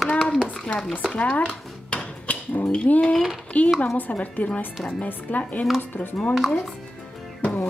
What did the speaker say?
Mezclar, mezclar, mezclar. Muy bien. Y vamos a vertir nuestra mezcla en nuestros moldes. Muy